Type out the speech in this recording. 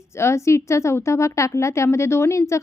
सीटचा चौथा भाग टाकला, त्यामध्ये 2 इंच.